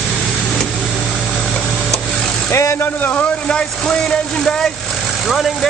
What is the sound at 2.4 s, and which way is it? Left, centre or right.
Speech, left.